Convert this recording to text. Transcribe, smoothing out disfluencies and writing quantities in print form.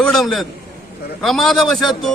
ఇవ్వడం లేదు. ప్రమాదవశాత్తు.